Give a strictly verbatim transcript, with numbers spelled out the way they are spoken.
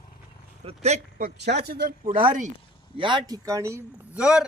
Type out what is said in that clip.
प्रत्येक पक्षाचे जर पुढारी या ठिकाणी जर.